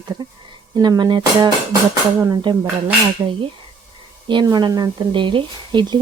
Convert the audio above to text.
ಇನ್ನು ಮನೆ ಹತ್ರ ಬರ್ತವೆ, ಒಂದೊಂದು ಟೈಮ್ ಬರೋಲ್ಲ. ಹಾಗಾಗಿ ಏನು ಮಾಡೋಣ ಅಂತಂದೇಳಿ ಇಡ್ಲಿ.